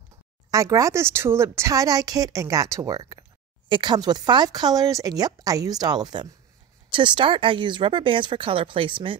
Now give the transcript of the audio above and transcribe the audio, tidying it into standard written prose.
I grabbed this tulip tie-dye kit and got to work. It comes with 5 colors and yep, I used all of them. To start, I used rubber bands for color placement.